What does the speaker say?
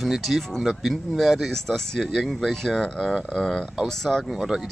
Definitiv unterbinden werde, ist, dass hier irgendwelche Aussagen oder